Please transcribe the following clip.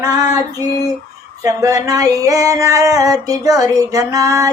कोणाची, संग नाही येणार तिजोरी धना.